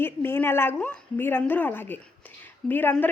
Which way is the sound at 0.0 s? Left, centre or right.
Left.